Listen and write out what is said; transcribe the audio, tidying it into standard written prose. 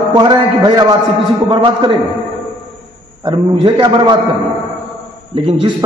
कह रहे हैं कि भाई अब RCPC को बर्बाद करेंगे। अरे मुझे क्या बर्बाद करना, लेकिन जिस